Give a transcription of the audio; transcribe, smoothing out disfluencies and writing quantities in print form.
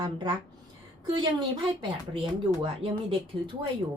ามรัก คือยังมีไพ่8เหรียญอยู่อะยังมีเด็กถือถ้วยอยู่